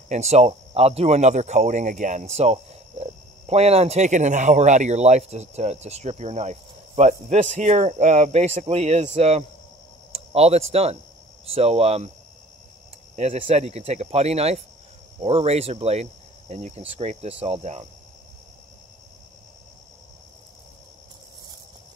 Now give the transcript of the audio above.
And so I'll do another coating again. So plan on taking an hour out of your life to strip your knife. But this here basically is all that's done. So as I said, you can take a putty knife or a razor blade and you can scrape this all down.